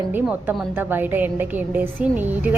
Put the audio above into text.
మొత్తం అంతా బయట ఎండకి ఎండేసి నీట్గా.